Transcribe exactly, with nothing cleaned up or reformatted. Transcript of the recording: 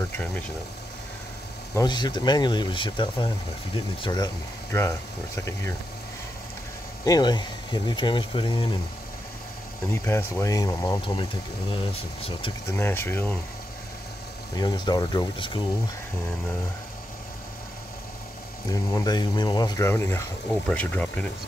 Transmission up. As long as you shift it manually, it would shift out fine. But if you didn't, it'd start out and drive for a second gear. Anyway, he had a new transmission put in, and then he passed away. And my mom told me to take it with us, and so I took it to Nashville. And my youngest daughter drove it to school, and uh, then one day me and my wife were driving it, and the oil pressure dropped in it.